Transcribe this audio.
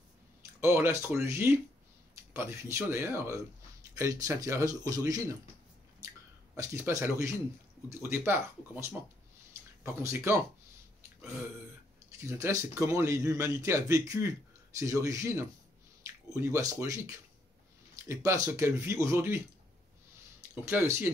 Or, l'astrologie, par définition d'ailleurs, elle s'intéresse aux origines, à ce qui se passe à l'origine, au départ, au commencement. Par conséquent, ce qui nous intéresse, c'est comment l'humanité a vécu ses origines au niveau astrologique, et pas ce qu'elle vit aujourd'hui. Donc là aussi, il y a